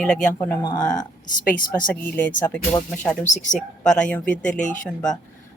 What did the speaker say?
Nilagyan ko ng mga space pa sa gilid. Sabi ko, wag masyadong siksik para yung ventilation ba.